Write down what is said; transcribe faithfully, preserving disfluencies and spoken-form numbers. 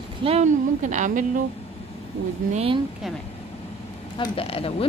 Clown ممكن اعمل له ودنين كمان. هبدأ الونه.